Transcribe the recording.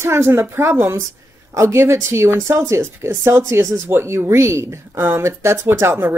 Sometimes in the problems, I'll give it to you in Celsius because Celsius is what you read. That's what's out in the real.